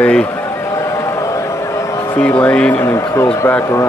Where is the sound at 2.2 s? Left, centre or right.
Left.